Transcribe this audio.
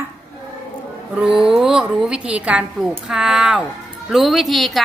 รู้วิธีการปลูกข้าว รู้วิธีการ